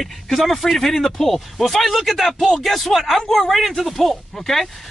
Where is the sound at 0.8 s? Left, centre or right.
Centre.